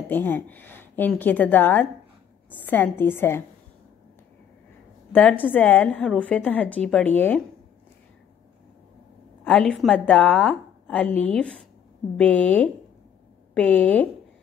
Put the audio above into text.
कहते हैं। इनकी तादाद 37 है। दर्ज ज़ैल हरूफ तहज्जी पढ़िए। अलिफ मद्दा, अलिफ, बे, पे।